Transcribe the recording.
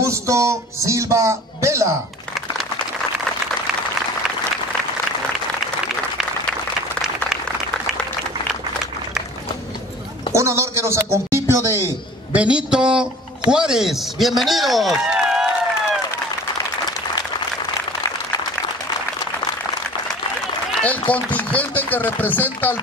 Augusto Silva Vela. Un honor que nos acompañe de Benito Juárez. Bienvenidos. El contingente que representa al